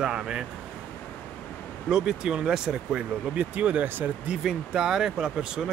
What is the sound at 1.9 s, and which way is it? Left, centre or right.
Speech, centre.